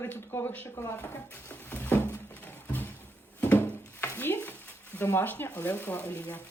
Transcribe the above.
100% шоколадка. І домашня оливкова олія.